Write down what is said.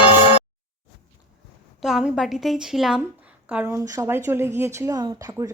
তো আমি বাড়িতেই ছিলাম, কারণ সবাই চলে গিয়েছিলো ঠাকুরের।